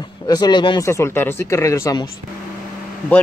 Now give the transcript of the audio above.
Eso las vamos a soltar, así que regresamos. Bueno.